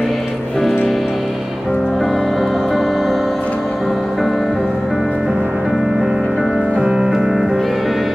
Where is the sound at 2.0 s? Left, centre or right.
Centre.